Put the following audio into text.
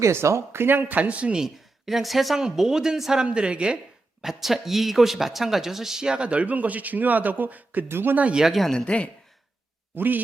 속에서 그냥 단순히 그냥 세상 모든 사람들에게 이것이 마찬가지여서 시야가 넓은 것이 중요하다고 그 누구나 이야기하는데, 우리